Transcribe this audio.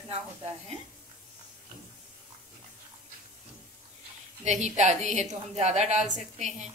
होता है। दही ताज़ी है तो हम ज़्यादा डाल सकते हैं।